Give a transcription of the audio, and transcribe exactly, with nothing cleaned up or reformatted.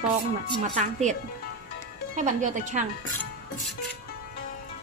កងមកតាំងទៀតហើយបានយកទៅឆាំង។